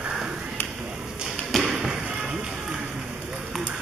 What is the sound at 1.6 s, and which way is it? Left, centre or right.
Basketball bounce, centre.